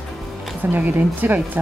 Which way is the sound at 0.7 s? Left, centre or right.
Right.